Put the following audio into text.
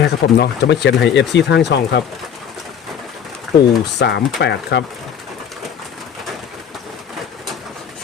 ครับผมเนาะจะมาเขียนให้ FC ทางช่องครับ ปู่38ครับ